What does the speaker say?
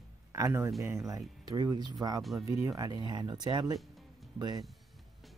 I know it been like 3 weeks before I upload video. I didn't have no tablet, but.